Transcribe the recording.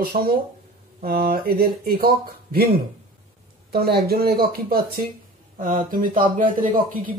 সম, এদের একক ভিন্ন। তার মানে একজনের একক কি পাচ্ছি? তুমি তাপগ্রাহিতার একক কি কি?